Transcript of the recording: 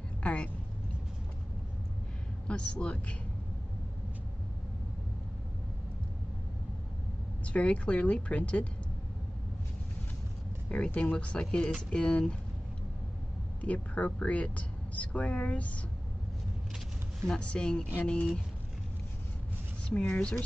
All right, let's look. It's very clearly printed. Everything looks like it is in the appropriate squares. I'm not seeing any smears or